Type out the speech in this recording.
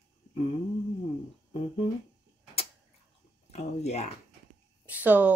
Oh, yeah. So.